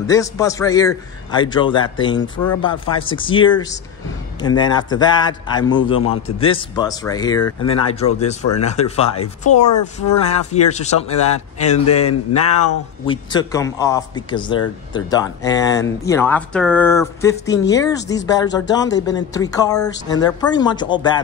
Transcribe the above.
This bus right here, I drove that thing for about 5-6 years. And then after that, I moved them onto this bus right here. And then I drove this for another 4.5 years or something like that. And then now we took them off because they're done. And you know, after 15 years, these batteries are done. They've been in 3 cars and they're pretty much all bad.